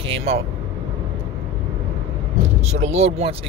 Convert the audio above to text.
Came out. So the Lord wants